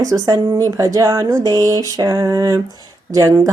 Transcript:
सुसन्निभजानुदेश।